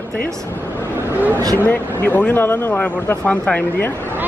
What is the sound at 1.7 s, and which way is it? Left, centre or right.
Speech, left.